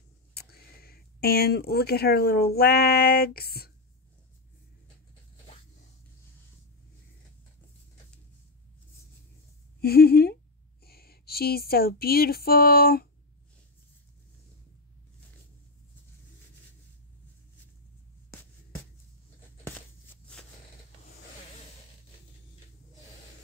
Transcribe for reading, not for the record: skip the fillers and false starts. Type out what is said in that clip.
And look at her little legs. She's so beautiful.